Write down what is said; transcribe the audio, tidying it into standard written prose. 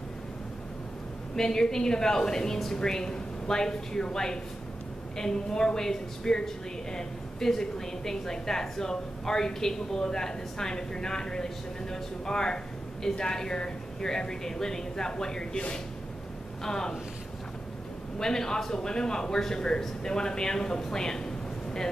Men, you're thinking about what it means to bring life to your wife in more ways, and spiritually and physically and things like that. So are you capable of that at this time if you're not in a relationship? And those who are, is that your everyday living? Is that what you're doing? Women want worshipers. They want a man with a plan. And